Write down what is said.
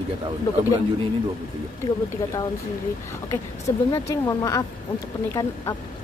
3 tahun. 23. Bulan Juni ini 23. 33 tahun sendiri. Oke, sebelumnya Cing, mohon maaf untuk pernikahan.